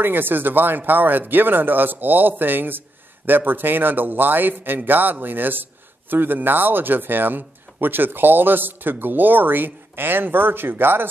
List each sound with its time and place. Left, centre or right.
0.0 s a man's voice: right